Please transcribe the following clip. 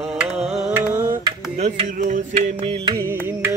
नजरों से मिली।